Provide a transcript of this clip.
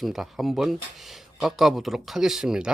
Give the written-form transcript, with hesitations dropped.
한번 깎아 보도록 하겠습니다.